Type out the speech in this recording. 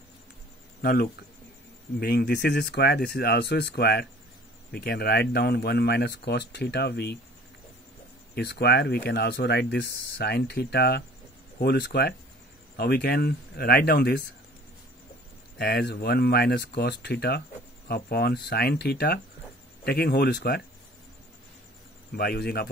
Now look, being this is square, this is also square, we can write down 1 minus cos theta we square. We can also write this sin theta whole square. Now we can write down this as 1 minus cos theta upon sin theta, taking whole square by using